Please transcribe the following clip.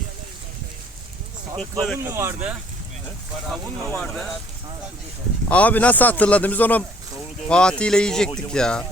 Kavun mu vardı? Kavun mu vardı? Abi nasıl hatırladın? Biz onu Fatih ile yiyecektik ya.